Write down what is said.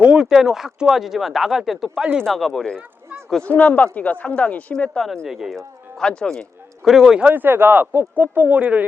좋을 때는 확 좋아지지만 나갈 때는 또 빨리 나가버려요. 그 순환바퀴가 상당히 심했다는 얘기예요. 관청이. 그리고 혈세가 꼭 꽃봉오리를.